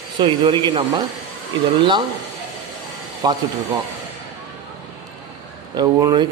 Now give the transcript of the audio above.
So இது வரைக்கும் நம்ம இதெல்லாம் பார்த்துட்ருக்கோம். ஒன்று.